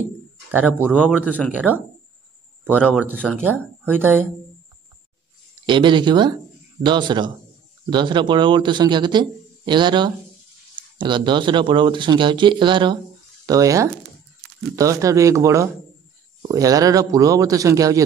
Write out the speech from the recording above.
ତାର ପୂର୍ବବର୍ତ୍ତୀ ସଂଖ୍ୟାର ପରବର୍ତ୍ତୀ ସଂଖ୍ୟା ହୋଇଥାଏ। ଏବେ ଦେଖିବା 10ର। 10ର ପରବର୍ତ୍ତୀ ସଂଖ୍ୟା କେତେ? 11। ଦେଖ, 10ର ପରବର୍ତ୍ତୀ ସଂଖ୍ୟା ହେଉଛି 11, ତ ଏହା 10 ଠାରୁ 1 ବଡ଼। 11ର ପୂର୍ବବର୍ତ୍ତୀ ସଂଖ୍ୟା ହେଉଛି।